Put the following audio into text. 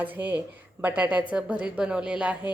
आज हे बटाट्याचं भरीत बनवलेलं आहे.